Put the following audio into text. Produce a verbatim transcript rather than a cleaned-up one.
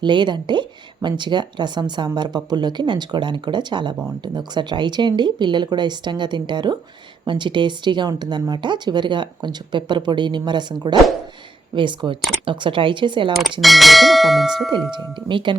లేదంటే మంచిగా రసం, సాంబార్, పప్పుల్లోకి నంచుకోవడానికి కూడా చాలా బాగుంటుంది. ఒకసారి ట్రై చేయండి, పిల్లలు కూడా ఇష్టంగా తింటారు. మంచి టేస్టీగా ఉంటుందన్నమాట. చివరిగా కొంచెం పెప్పర్ పొడి, నిమ్మరసం కూడా వేసుకోవచ్చు. ఒకసారి ట్రై చేసి ఎలా వచ్చిందనేది అయితే నా కమెంట్స్లో తెలియజేయండి. మీకు.